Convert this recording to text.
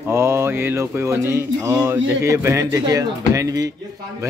और ये लोग कोई वो नहीं। और देखिए बहन, देखिए बहन भी।